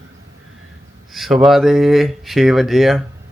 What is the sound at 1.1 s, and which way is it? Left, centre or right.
Speech, centre.